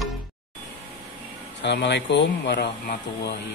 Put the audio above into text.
Assalamualaikum warahmatullahi.